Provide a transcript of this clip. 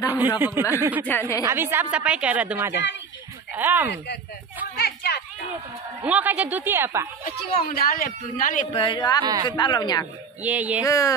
Abhi saaf safai kar dumade. Ngo kaja duty apa? Chingong dale nale pe am ke talo nya. Ye, ye.